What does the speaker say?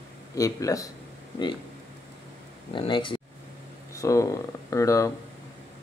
A plus B. The next, so root of.